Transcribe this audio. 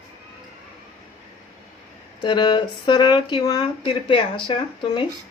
तर सरळ किंवा तिरप्या अशा तुम्ही.